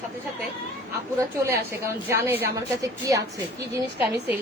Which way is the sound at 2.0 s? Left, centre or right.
Centre.